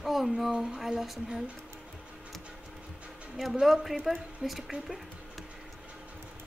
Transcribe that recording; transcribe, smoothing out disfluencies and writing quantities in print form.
Oh no, I lost some health. Yeah, blow up creeper, Mr. Creeper.